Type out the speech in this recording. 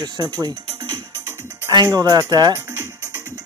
Just simply angled at that.